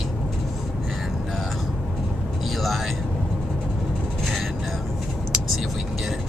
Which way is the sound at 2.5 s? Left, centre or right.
Centre.